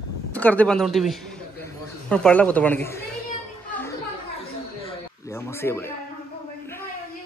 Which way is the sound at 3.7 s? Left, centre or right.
Centre.